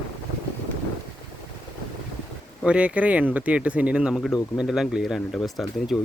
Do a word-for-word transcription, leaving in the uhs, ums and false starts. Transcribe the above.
ഒരേക്കര എൺപത്തി എട്ട് സെൻറ്റിന് നമുക്ക് ഡോക്യുമെന്റ് എല്ലാം ക്ലിയർ ആണ് കേട്ടോ. അപ്പോൾ സ്ഥലത്തിന്.